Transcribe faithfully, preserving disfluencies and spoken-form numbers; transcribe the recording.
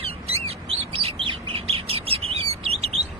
(no speech)